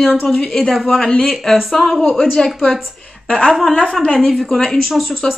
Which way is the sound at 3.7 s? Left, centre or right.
Centre.